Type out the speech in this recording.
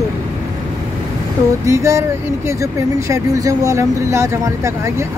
तो दीगर इनके जो पेमेंट शेड्यूल्स हैं वो अल्हम्दुलिल्लाह आज हमारे तक आ गए।